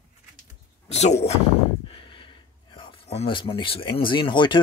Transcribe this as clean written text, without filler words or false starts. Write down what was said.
So. Ja, wollen wir es mal nicht so eng sehen heute.